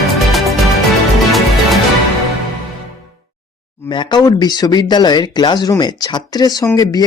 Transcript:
ম্যাকাউট বিশ্ববিদ্যালয়ের ক্লাসরুমে ছাত্রের সঙ্গে বিয়ে।